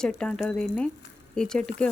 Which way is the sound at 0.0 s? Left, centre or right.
Centre.